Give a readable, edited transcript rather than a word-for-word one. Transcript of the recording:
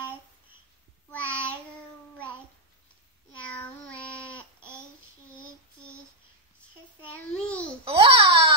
S Y S 9 A C G S M. Wow!